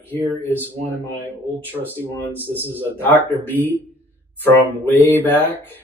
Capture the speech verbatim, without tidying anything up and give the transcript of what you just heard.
Here is one of my old trusty ones. This is a Doctor B from way back.